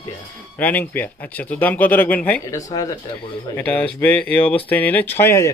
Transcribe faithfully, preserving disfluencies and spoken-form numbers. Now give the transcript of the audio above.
Running pair. আচ্ছা, তো দাম কত রাখবেন ভাই? এটা ছয় হাজার টাকা পড়বে ভাই। এটা আসবে এই অবস্থায় নিলে ছয় হাজার।